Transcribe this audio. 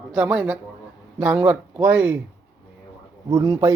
สมัย นั่งรถไฟ รุ่นไป